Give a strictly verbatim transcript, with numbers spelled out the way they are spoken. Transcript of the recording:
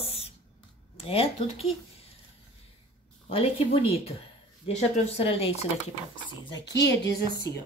Né? Tudo que... Olha que bonito. Deixa a professora ler isso daqui pra vocês. Aqui diz assim, ó.